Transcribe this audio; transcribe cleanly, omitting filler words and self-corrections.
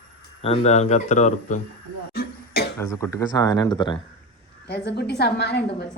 എന്താ എനിക്ക് അത്ര ഉറപ്പ്? കുട്ടിക്ക് സാധനം ഉണ്ട് തറേ. രസക്കുട്ടി സമ്മാനം ഉണ്ട്.